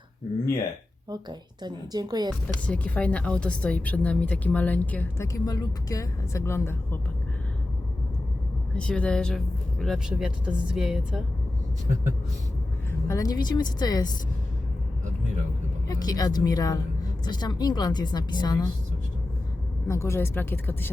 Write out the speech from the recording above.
Nie. Okej, to nie. Dziękuję. Patrzcie, jakie fajne auto stoi przed nami, takie maleńkie, takie malutkie. Zagląda chłopak. Mi się wydaje, że lepszy wiatr to zwieje, co? Ale nie widzimy, co to jest. Admirał chyba. Jaki admirał? Coś tam England jest napisane. Morris, coś tam. Na górze jest plakietka.